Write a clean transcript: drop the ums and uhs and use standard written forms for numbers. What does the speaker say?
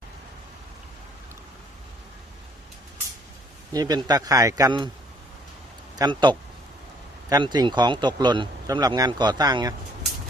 นี่เป็นตาข่ายกันตก กันสิ่งของตกหล่นสำหรับงานก่อสร้างนะ